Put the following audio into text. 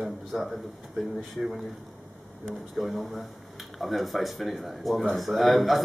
Has that ever been an issue when you know what was going on there? I've never faced Finney in that. Well, no, but I